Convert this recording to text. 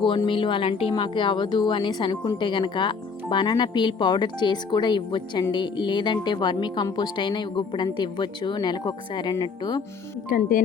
బోన్మీలు అలాంటివి మాకు అవ్వదు అనేసి అనుకుంటే గనక banana peel powder చేసి కూడా ఇవ్వచ్చండి. లేదంటే వర్మీ కంపోస్ట్ అయినా గుప్పుడంత ఇవ్వచ్చు నెలకు ఒకసారి అన్నట్టు. అంతే.